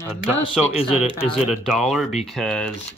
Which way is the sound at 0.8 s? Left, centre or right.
Centre.